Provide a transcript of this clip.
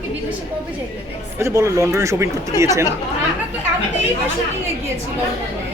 বিদেশে কবে যাইতে দেখছি? ওই যে বলো লন্ডনে শপিং করতে গিয়েছেন। আমি তো এই মাসে নিয়ে গিয়েছি লন্ডনে।